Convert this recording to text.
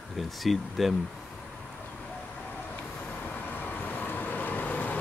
You can see them.